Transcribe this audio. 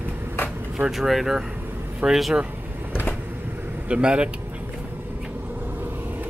Refrigerator, freezer, Dometic.